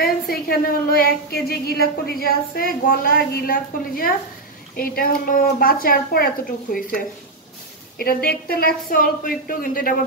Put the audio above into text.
এইখানে হলো 1 কেজি গিলা কলিজা আছে, গলা গিলা কলিজা। এইটা হলো বাঁচার পর এতটুকু হয়েছে। এটা দেখতে লাগছে অল্প একটু, কিন্তু এটা আবার।